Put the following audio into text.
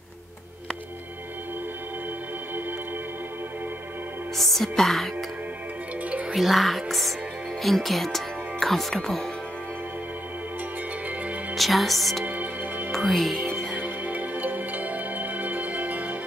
Sit back, relax, and get comfortable. Just breathe.